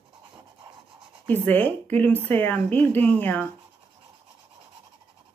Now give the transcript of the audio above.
Bize gülümseyen bir dünya.